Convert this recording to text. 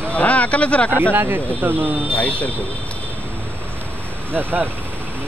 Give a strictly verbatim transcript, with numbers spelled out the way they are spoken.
అక్కర్లేదు సార్, అక్కడ హైట్ సరిపోదు సార్.